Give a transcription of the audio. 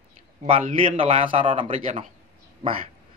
បាទលានដុល្លារសហរដ្ឋអាមេរិកឯណោះបាទ។